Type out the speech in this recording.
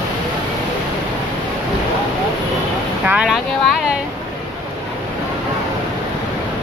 Rồi lại kêu bá đi.